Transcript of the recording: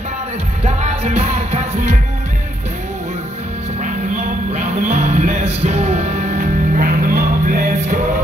About it doesn't matter 'cause we're moving forward. So round them up, let's go. Round them up, let's go.